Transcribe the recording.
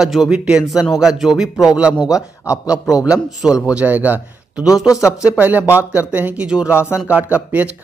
जो भी टेंशन होगा, जो भी प्रॉब्लम होगा, आपका प्रॉब्लम सोल्व हो जाएगा। तो दोस्तों सबसे पहले बात करते हैं कि जो राशन कार्ड का पेज।